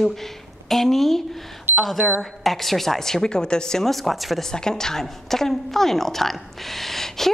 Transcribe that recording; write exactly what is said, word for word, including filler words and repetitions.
Any other exercise. Here we go with those sumo squats for the second time, second and final time. Here.